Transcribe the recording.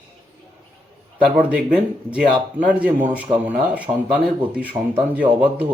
তারপর দেখবেন যে আপনার যে মনস্কামনা সন্তানের প্রতি, সন্তান যে অবাধ্য।